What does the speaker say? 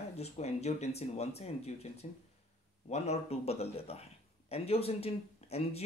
है, जिसको एंजियोटेंसिन 1 से एंजियोटेंसिन 1 और 2 बदल देता है। एंजियोटेंसिन।